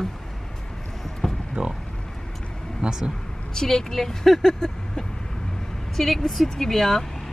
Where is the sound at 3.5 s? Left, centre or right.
Centre.